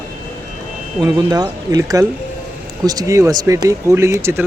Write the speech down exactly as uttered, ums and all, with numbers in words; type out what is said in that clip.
Hungund, Ilkal, Kushtagi, Hosapete, Kudligi, Chitra.